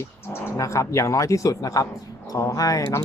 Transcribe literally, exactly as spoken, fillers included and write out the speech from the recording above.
นะครับ อย่างน้อยที่สุดนะครับ ขอให้น้ำ